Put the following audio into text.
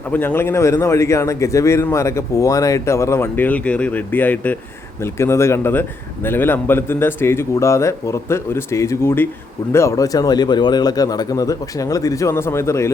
അപ്പോൾ ഞങ്ങളിങ്ങനെ വരുന്ന വഴിക്കാണ് ഗജവീരന്മാരൊക്കെ പോകാനായിട്ട് അവരുടെ വണ്ടികളിൽ കയറി റെഡിയായിട്ട് നിൽക്കുന്നത് കണ്ടത്. നിലവിൽ അമ്പലത്തിന്റെ സ്റ്റേജ് കൂടാതെ പുറത്ത് ഒരു സ്റ്റേജ് കൂടി ഉണ്ട്. അവിടെ വെച്ചാണ് വലിയ പരിപാടികളൊക്കെ നടക്കുന്നത്. പക്ഷേ ഞങ്ങൾ തിരിച്ചു വന്ന സമയത്ത് റെയിൽവേ